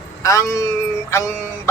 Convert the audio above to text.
Ang